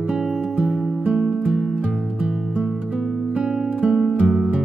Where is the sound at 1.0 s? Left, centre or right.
Right.